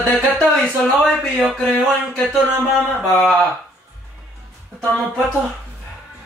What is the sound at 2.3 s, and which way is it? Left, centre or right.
Speech, centre.